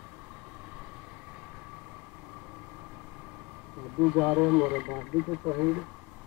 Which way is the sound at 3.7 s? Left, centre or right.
Centre.